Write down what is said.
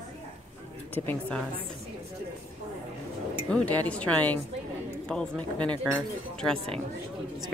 Dipping sauce. Ooh, Daddy's trying balsamic vinegar dressing. It's